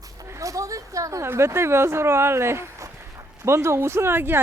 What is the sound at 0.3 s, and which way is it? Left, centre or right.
A woman's voice, right.